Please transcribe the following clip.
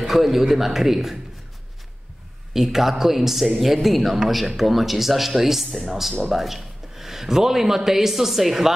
Ko je ljudima kriv? I kako im se jedino može pomoći? Zašto istina oslobađa? Volimo te, Isuse, i hvala.